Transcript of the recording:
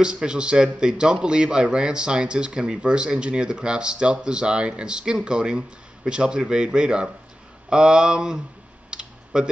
U.S. officials said they don't believe Iran scientists can reverse engineer the craft's stealth design and skin coating, which helps it evade radar. But